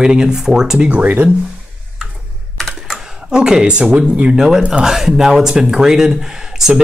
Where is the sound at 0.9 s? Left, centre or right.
Right.